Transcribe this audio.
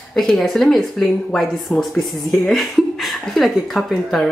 Okay guys, so let me explain why this small space is here. I feel like a carpenter.